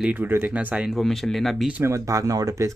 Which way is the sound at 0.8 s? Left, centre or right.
Centre.